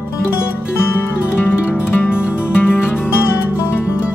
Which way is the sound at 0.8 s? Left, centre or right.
Left.